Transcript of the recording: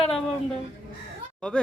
খারাপ আমরা। হবে।